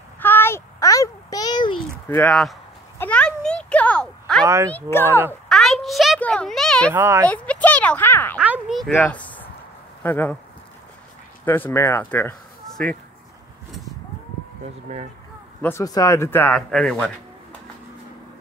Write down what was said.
Hi, I'm Barry. Yeah. And I'm Nico. Hi, I'm Nico. Lana. I'm Chip, and this is Potato. Hi. I'm Nico. Yes. I know. There's a man out there. See? There's a man. Let's go say hi to Dad anyway.